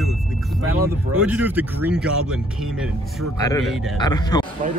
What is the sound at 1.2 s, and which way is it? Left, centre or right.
Speech, centre.